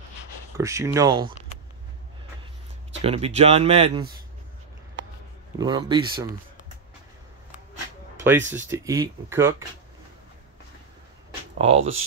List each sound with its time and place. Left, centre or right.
0.6 s speech: centre
3.0 s speech: centre
5.6 s speech: centre
8.5 s speech: centre
11.5 s speech: centre